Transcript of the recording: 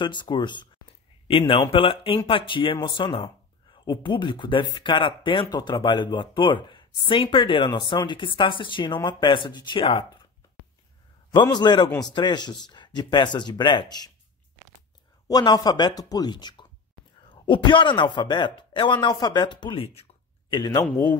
Seu discurso, e não pela empatia emocional. O público deve ficar atento ao trabalho do ator sem perder a noção de que está assistindo a uma peça de teatro. Vamos ler alguns trechos de peças de Brecht? O analfabeto político. O pior analfabeto é o analfabeto político. Ele não ouve.